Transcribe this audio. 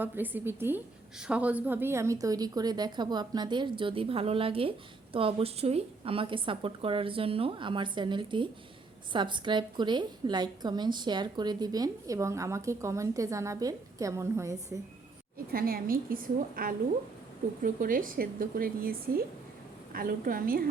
রেসিপিটি সহজভাবেই আমি তৈরি করে দেখাবো আপনাদের। যদি ভালো লাগে তো অবশ্যই আমাকে সাপোর্ট করার জন্য আমার চ্যানেলটি সাবস্ক্রাইব করে like, comment, share করে দিবেন এবং আমাকে কমেন্টে জানাবেন কেমন হয়েছে। এখানে আমি কিছু আলু টুকরো করে সেদ্ধ করে নিয়েছি। আলুটা আমি